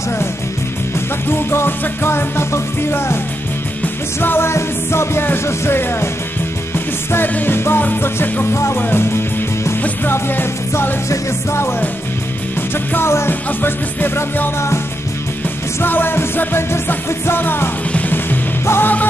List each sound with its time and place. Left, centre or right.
1.5 s music: left
7.3 s music: left
12.9 s music: left
15.8 s music: left